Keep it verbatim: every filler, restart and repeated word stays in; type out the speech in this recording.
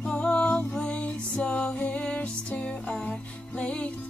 Always, so here's to our late.